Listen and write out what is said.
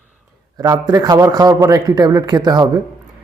রাত্রে খাবার খাওয়ার পর একটি ট্যাবলেট খেতে হবে।